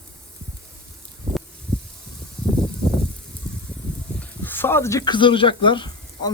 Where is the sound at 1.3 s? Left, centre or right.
Right.